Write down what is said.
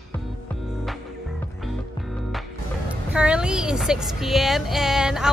Currently it's 6 p.m. and I